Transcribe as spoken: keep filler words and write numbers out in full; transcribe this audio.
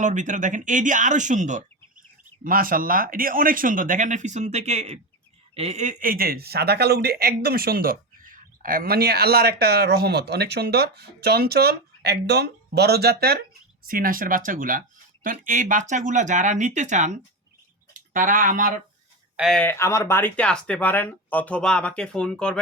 কালোর ভিতরে দেখেন, এটি আরো সুন্দর মাশাল্লাহ, এটি অনেক সুন্দর। দেখেন এর পিছন থেকে এই- এই- এই যে সাদা কালোগুলি একদম সুন্দর, আহ, মানে আল্লাহর একটা রহমত, অনেক সুন্দর, চঞ্চল, একদম বড় জাতের চীনাহাঁসের বাচ্চাগুলা। তো এই বাচ্চাগুলা যারা নিতে চান তারা আমার আহ, আমার বাড়িতে আসতে পারেন অথবা আমাকে ফোন করবেন।